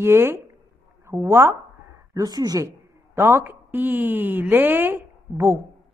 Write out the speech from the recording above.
Est هو le sujet. Donc il est beau.